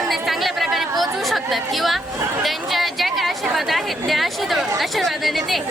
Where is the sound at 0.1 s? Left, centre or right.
Centre.